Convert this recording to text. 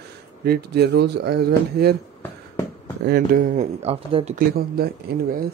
Read the rules as well here, and after that click on the invest.